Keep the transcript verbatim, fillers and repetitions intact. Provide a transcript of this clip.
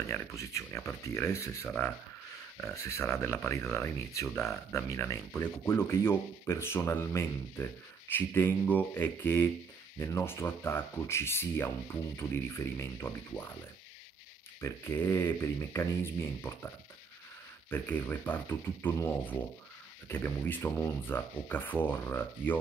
Guadagnare posizioni a partire, se sarà, eh, se sarà della partita dall'inizio, da, da Milan-Empoli. Ecco, quello che io personalmente ci tengo è che nel nostro attacco ci sia un punto di riferimento abituale, perché per i meccanismi è importante, perché il reparto tutto nuovo che abbiamo visto a Monza, Okafor,